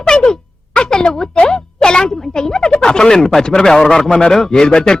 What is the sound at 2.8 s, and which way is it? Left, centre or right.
A man's voice, centre.